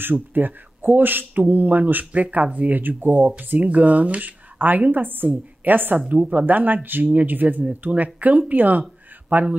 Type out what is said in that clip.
Júpiter costuma nos precaver de golpes e enganos, ainda assim, essa dupla danadinha de Vênus e Netuno é campeã para nos